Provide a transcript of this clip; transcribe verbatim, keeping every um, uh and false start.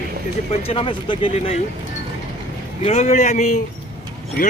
त्याचे पंचनामे सुद्धा केले नाही. वेळोवेळी आम्ही. वेळ.